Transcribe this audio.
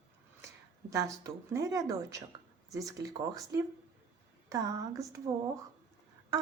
Наступний рядочок зі скількох слів? Так, з двох.